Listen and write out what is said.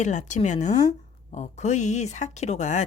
합치면은 거의 4kg가.